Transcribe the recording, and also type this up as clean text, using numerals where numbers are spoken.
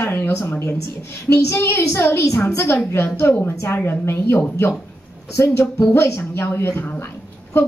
人有什么连结？你先预设立场，这个人对我们家人没有用，所以你就不会想邀约他来。会。